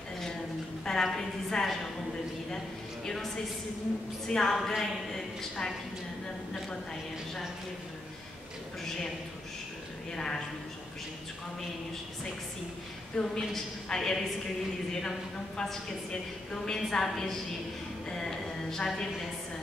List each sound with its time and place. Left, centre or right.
0.8 s a woman's voice: centre
4.3 s a woman's voice: centre
10.1 s a woman's voice: centre
13.1 s a woman's voice: centre